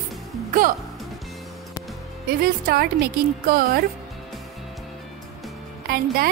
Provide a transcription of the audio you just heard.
G. We will start making curve and then